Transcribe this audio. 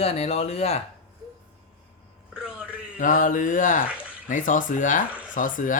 ไหนรอเรือ รอเรือ รอเรือ ไหนสอเสือสอเสือ